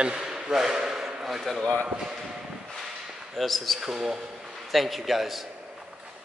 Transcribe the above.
Right. I like that a lot. This is cool. Thank you guys.